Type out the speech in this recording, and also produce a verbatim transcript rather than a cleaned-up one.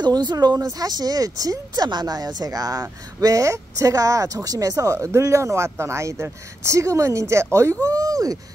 온슬로우는 사실 진짜 많아요. 제가 왜? 제가 적심해서 늘려놓았던 아이들 지금은 이제 어이구.